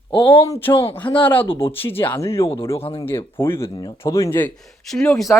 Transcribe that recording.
엄청 하나라도 놓치지 않으려고 노력하는 게 보이거든요. 저도 이제 실력이